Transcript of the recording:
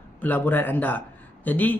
pelaburan anda. Jadi